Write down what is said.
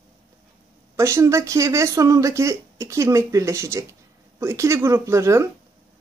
Başındaki ve sonundaki iki ilmek birleşecek. Bu ikili grupların